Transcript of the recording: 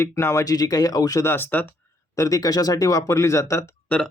नावाची जी काही औषधं असतात, तर ती कशासाठी वापरली जातात? तर